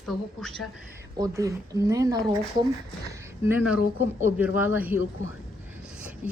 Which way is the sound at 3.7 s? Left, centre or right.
Left.